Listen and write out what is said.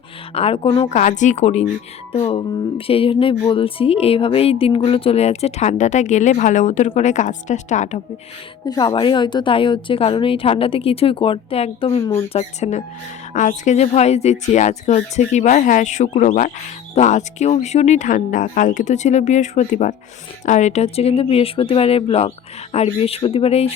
আর কোনো কাজই করিনি। তো সেই জন্যই বলছি এইভাবেই দিনগুলো চলে যাচ্ছে। ঠান্ডাটা গেলে ভালো মতন করে কাজটা স্টার্ট হবে। তো সবারই হয়তো তাই হচ্ছে, কারণ এই ঠান্ডাতে কিছুই করতে একদমই মন চাচ্ছে না। আজকে যে ভয়েস দিচ্ছি, আজকে হচ্ছে কী বার? হ্যাঁ, শুক্রবার। তো আজকেও ভীষণই ঠান্ডা, কালকে তো ছিল বৃহস্পতিবার, আর এটা হচ্ছে কিন্তু বৃহস্পতিবারের ব্লগ। আর বৃহস্পতিবারে এই